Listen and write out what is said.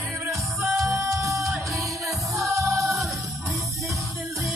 Libre soy. Libre soy.